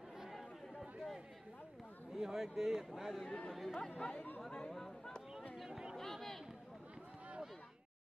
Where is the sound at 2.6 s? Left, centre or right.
Centre.